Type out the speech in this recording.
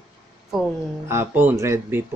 Phone. Phone, Redmi.